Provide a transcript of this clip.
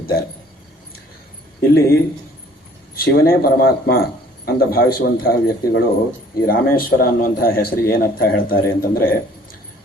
ಇದ್ದಾರೆ. ಇಲ್ಲಿ ಶಿವನೇ ಪರಮಾತ್ಮ ಅಂತ ಭಾವಿಸುವಂತಹ ವ್ಯಕ್ತಿಗಳು ಈ ರಾಮೇಶ್ವರ ಅನ್ನುವಂತಹ ಹೆಸರಿಗೆ ಏನರ್ಥ ಹೇಳ್ತಾರೆ ಅಂತಂದ್ರೆ,